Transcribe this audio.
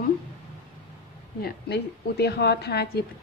នេះឧទាហរណ៍ថាជា។